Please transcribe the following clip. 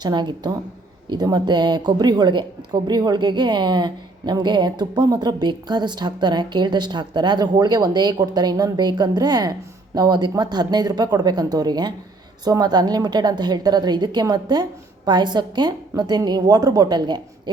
ಚೆನ್ನಾಗಿತ್ತು ಇದು. ಮತ್ತು ಕೊಬ್ಬರಿ ಹೋಳಿಗೆ, ಕೊಬ್ಬರಿ ಹೋಳಿಗೆಗೆ ನಮಗೆ ತುಪ್ಪ ಮಾತ್ರ ಬೇಕಾದಷ್ಟು ಹಾಕ್ತಾರೆ, ಕೇಳಿದಷ್ಟು ಹಾಕ್ತಾರೆ. ಆದರೆ ಹೋಳಿಗೆ ಒಂದೇ ಕೊಡ್ತಾರೆ. ಇನ್ನೊಂದು ಬೇಕಂದರೆ ನಾವು ಅದಕ್ಕೆ ಮತ್ತೆ 15 ರೂಪಾಯಿ ಕೊಡಬೇಕಂತ ಅವರಿಗೆ. ಸೊ ಮತ್ತು ಅನ್ಲಿಮಿಟೆಡ್ ಅಂತ ಹೇಳ್ತಾರೆ. ಆದರೆ ಇದಕ್ಕೆ ಮತ್ತು ಪಾಯಸಕ್ಕೆ ಮತ್ತು ವಾಟ್ರ್ ಬಾಟಲ್ಗೆ.